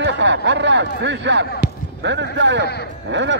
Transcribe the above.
فراش ديشان من الزاير هنا.